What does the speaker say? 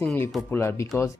Popular because.